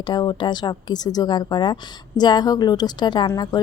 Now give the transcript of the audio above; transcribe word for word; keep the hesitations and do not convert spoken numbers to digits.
এটা ওটা সব কিছু জোগাড় করা। যাই হোক, লুডুসটা রান্না করে।